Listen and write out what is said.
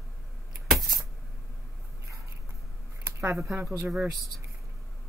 Five of Pentacles reversed.